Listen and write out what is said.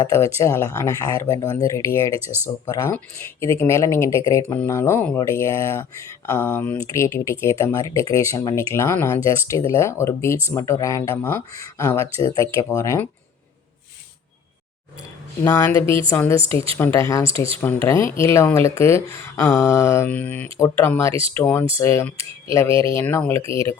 வச்சு அழகான hair band வந்து ரெடி ஆகிடுச்சு சூப்பராக. இதுக்கு மேலே நீங்கள் டெக்கரேட் பண்ணாலும் உங்களுடைய க்ரியேட்டிவிட்டிக்கு ஏற்ற மாதிரி டெக்கரேஷன் பண்ணிக்கலாம். நான் ஜஸ்ட் இதில் ஒரு பீட்ஸ் மட்டும் ரேண்டமாக வச்சு தைக்க போகிறேன். நான் இந்த பீட்ஸை வந்து ஸ்டிச் பண்ணுறேன், ஹேண்ட் ஸ்டிச் பண்ணுறேன். இல்லை உங்களுக்கு ஒட்டுற மாதிரி ஸ்டோன்ஸு இல்லை வேறு என்ன உங்களுக்கு இருக்கோ.